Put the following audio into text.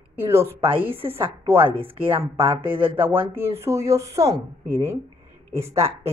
Y los países actuales que eran parte del Tahuantinsuyo son, miren, está